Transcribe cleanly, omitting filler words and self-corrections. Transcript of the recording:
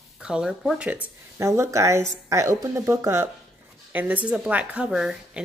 Color Portraits. Now look guys, I opened the book up and this is a black cover and